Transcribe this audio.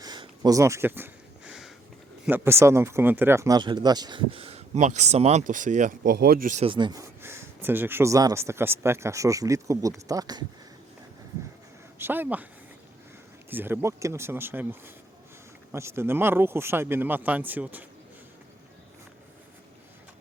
Бо знову ж таки, як написав нам в коментарях наш глядач Макс Самантус, і я погоджуся з ним. Це ж якщо зараз така спека, що ж влітку буде, так? Шайба. Якийсь грибок кинувся на шайбу. Бачите, нема руху в шайбі, нема танців. От.